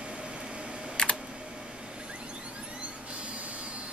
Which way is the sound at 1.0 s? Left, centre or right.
Left.